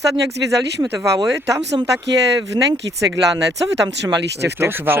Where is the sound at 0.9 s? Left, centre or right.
Right.